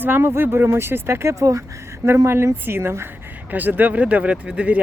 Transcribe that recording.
З вами виберемо щось таке по нормальним цінам. Каже, добре, добре, тобі довіряю.